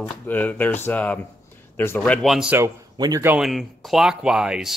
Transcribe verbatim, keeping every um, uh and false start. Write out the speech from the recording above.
Uh, there's, um, there's the red one. So when you're going clockwise,